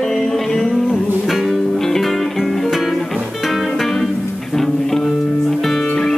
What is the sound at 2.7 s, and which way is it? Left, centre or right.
Music, centre.